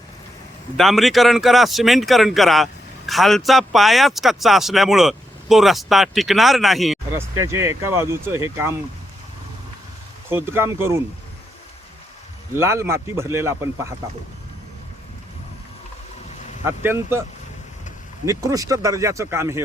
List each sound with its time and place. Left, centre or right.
0.8 s speech: centre
10.2 s speech: centre
12.5 s speech: centre
16.6 s speech: centre
18.3 s speech: centre